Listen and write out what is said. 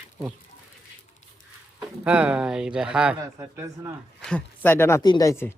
হ্যাঁ রে হ্যাঁ, চারটা না তিনটা আইছে।